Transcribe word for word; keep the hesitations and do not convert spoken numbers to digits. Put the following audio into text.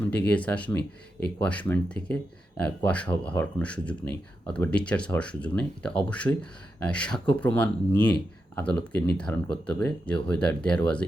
গিয়েছে আসামি, এই কোয়াশমেন্ট থেকে কোয়াশ হওয়ার কোনো সুযোগ নেই অথবা ডিসচার্জ হওয়ার সুযোগ নেই। এটা অবশ্যই সাক্ষ্য প্রমাণ নিয়ে আদালতকে নির্ধারণ করতে হবে যে whether there was.